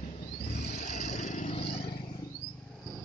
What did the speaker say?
(no speech)